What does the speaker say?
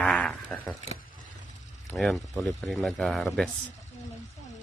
Ngayon, patuloy pa rin nag-harvest.